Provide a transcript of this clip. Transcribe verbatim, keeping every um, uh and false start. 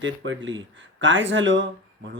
पडली. काय झालं? म्हणून.